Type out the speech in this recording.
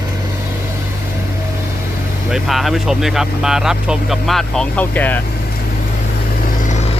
เลยพาให้ผู้ชมเนี่ยครับมารับชมกับมาดของเท่าแก่